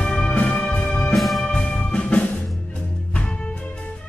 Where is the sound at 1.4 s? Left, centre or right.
Centre.